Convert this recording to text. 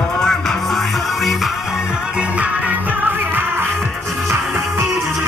I'm so sorry but I love you. 나를 거야. 천천히 잊어줄.